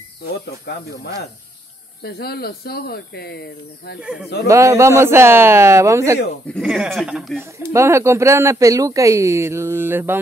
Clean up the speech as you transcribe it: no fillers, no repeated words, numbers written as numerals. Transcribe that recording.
Otro cambio más. Pero solo los ojos que le faltan. Vamos a comprar una peluca y les vamos.